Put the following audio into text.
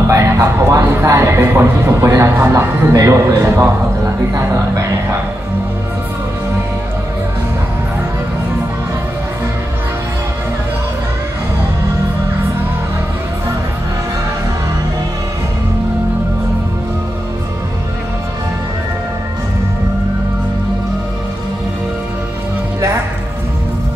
ไปนะครับ เพราะว่าลิซ่าเนี่ยเป็นคนที่สมควรได้รับความรักที่สุดในโลกเลย แล้วก็เราจะรักลิซ่าตลอดไปนะครับ และ